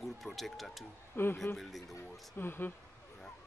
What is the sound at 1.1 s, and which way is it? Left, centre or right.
Speech, left.